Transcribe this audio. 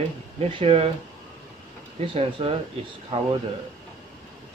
Make sure this sensor is cover the